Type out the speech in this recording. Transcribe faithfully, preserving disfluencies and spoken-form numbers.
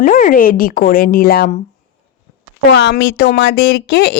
Ready করে নিলাম। তো আমি তোমাদেরকে।